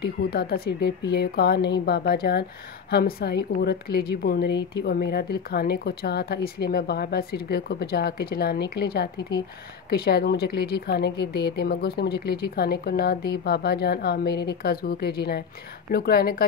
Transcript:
खुद आधा सिगरेट पिए। कहा, नहीं बाबा जान, हमसाई औरत कलेजी भून रही थी और मेरा दिल खाने को चाहा था, इसलिए मैं बार बार सिगरेट को बजा के जलाने के लिए जाती थी कि शायद वो मुझे कलेजी खाने के दे दे, मगर उसने मुझे कलेजी खाने को ना दी। बाबा जान, आप मेरे लिए ज़रूर कलेजी लाएँ। लोग ने कहा।